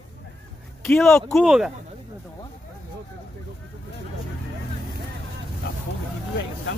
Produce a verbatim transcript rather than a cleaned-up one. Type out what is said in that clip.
Que loucura!